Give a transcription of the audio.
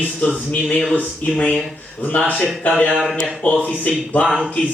Місто змінилось, і ми в наших кав'ярнях офіси й банки.